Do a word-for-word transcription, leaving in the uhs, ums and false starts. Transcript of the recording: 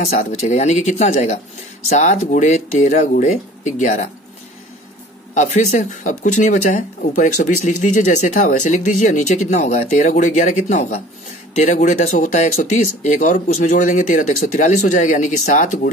सात बचेगा, यानी कि कितना आ जाएगा सात गुणे तेरह गुणे ग्यारह। अब फिर से अब कुछ नहीं बचा है, ऊपर एक सौ बीस लिख दीजिए, जैसे था वैसे लिख दीजिए। नीचे कितना होगा तेरह गुणे ग्यारह कितना होगा, तेरह गुणे दस होता है एक सौ तीस, एक और उसमें जोड़ देंगे तेरह तो एक सौ तिरालीस हो जाएगा, यानी कि सात गुणे।